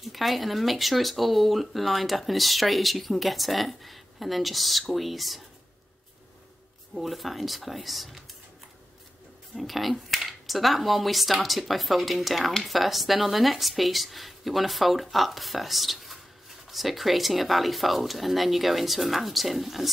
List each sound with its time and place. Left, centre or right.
0.0 s speech: centre
6.9 s speech: centre
9.6 s speech: centre